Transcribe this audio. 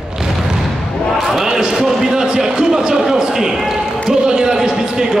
Ależ kombinacja Kuba Czarkowski do Daniela Wierzbickiego.